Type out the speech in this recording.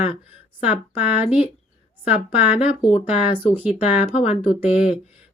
sappāṇabhūtā sukhitā bhavantu te.